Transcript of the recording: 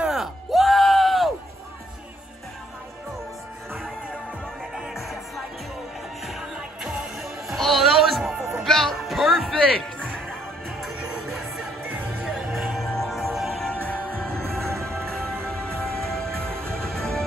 Woo! Oh, that was about perfect.